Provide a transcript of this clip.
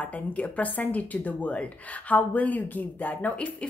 And present it to the world? How will you give that? Now, if